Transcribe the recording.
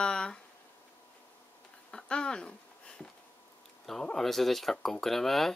Ano. No a my se teďka koukneme.